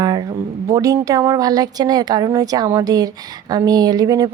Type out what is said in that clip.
আর বোর্ডিংটা আমার ভালো লাগছে না, এর কারণ হচ্ছে আমি 11-এ।